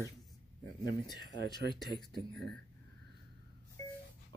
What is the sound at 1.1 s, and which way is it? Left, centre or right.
Speech, centre.